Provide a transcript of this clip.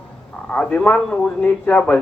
अभिमान उजनीच्या.